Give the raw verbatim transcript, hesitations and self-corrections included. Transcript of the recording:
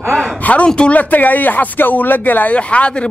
Xaruntuu la tegaayo, xaska uu la gelaayo xaadir.